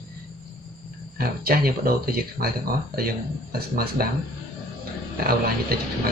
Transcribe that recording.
ហើយចាស់យើងបដូរទៅជាខ្មៅទាំងអស់ហើយយើងមកស្ដាំតែ outline វាទៅជាខ្មៅ។